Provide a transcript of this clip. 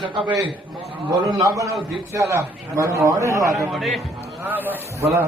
ભાઈ બોલું ના બનાવ દીપ છે આલા મારે મોડે વાત ભલા.